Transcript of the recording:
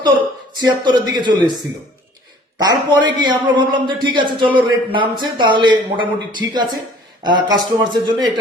76-এর দিকে চলে এসেছিল। তারপরে গিয়ে আমরা ভাবলাম যে ঠিক আছে, চলো, রেট নামছে, তাহলে মোটামুটি ঠিক আছে, কাস্টমার্সের জন্য এটা।